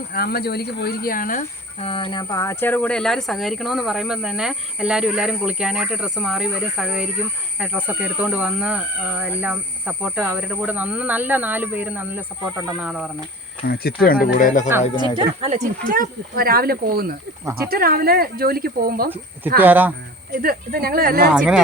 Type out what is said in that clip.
അമ്മ ജോലിക്ക് പോയിരിക്കുകയാണ്. ഞാൻ അപ്പോൾ ആച്ചയുടെ കൂടെ എല്ലാവരും സഹകരിക്കണമെന്ന് പറയുമ്പം തന്നെ എല്ലാവരും കുളിക്കാനായിട്ട് ഡ്രസ്സ് മാറി വരും, സഹകരിക്കും. ഡ്രസ്സൊക്കെ എടുത്തുകൊണ്ട് വന്ന് എല്ലാം സപ്പോർട്ട് അവരുടെ കൂടെ നല്ല നാല് പേര് നല്ല സപ്പോർട്ടുണ്ടെന്നാണ് പറഞ്ഞത്. ചിറ്റയുണ്ട് കൂടെ അല്ലേ സഹായിക്കാനായിട്ട്? ചിറ്റ അല്ല, ചിറ്റ രാവിലെ പോകുന്നു. ചിറ്റ രാവിലെ ജോലിക്ക് പോകുമ്പോൾ ചിറ്റ ആരാ? ഇത് ഞങ്ങൾ എല്ലാവരും. അങ്ങനെ.